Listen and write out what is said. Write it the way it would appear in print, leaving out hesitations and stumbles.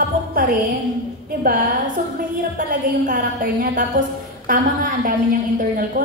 Hapon pa rin. 'Di ba? So, mahirap talaga yung character niya. Tapos, tama nga, ang dami niyang internal.